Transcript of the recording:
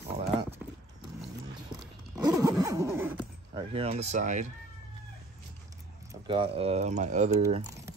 All that. And right here on the side, I've got my other